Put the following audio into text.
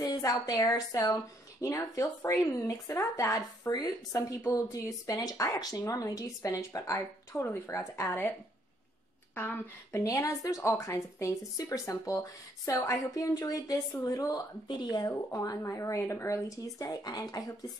Out there, so you know, feel free, mix it up, add fruit. Some people do spinach. I actually normally do spinach, but I totally forgot to add it. Bananas, there's all kinds of things. It's super simple. So I hope you enjoyed this little video on my random early Tuesday, and I hope to see